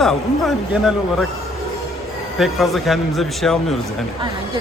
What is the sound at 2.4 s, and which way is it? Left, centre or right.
A man's voice, centre.